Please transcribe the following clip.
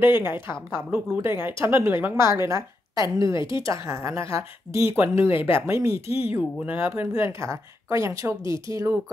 ได้ยังไงถามลูกรู้ได้ไง ฉันน่ะเหนื่อยมากๆเลยนะ แต่เหนื่อยที่จะหานะคะ ดีกว่าเหนื่อยแบบไม่มีที่อยู่นะคะ เพื่อนๆค่ะ ก็ยังโชคดีที่ลูก